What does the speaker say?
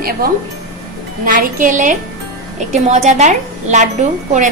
এবং নারিকেলের একটি মজাদার লাড্ডু করে।